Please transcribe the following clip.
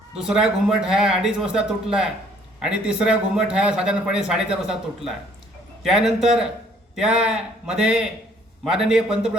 दुसरा घुमट हा 2:30 वाजता तुटला आणि तिसरा घुमट हा साधारणपणे 4:30 वाजता तुटला. त्यानंतर त्यामध्ये माननीय पंतप्रधान.